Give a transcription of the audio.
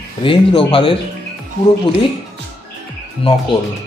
Range রোভারের পুরোপুরি নকল।